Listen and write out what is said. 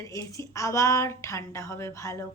AC আবার ঠান্ডা হবে ভালো।